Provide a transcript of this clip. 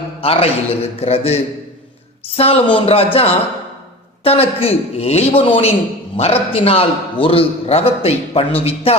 அறையில் இருக்கிறது. சாலமோன் ராஜா தனக்கு லீபனோனின் மரத்தினால் ஒரு ரதத்தை பண்ணுவித்தார்.